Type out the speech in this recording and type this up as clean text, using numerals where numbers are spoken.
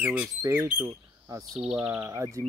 Eu respeito a sua admiração.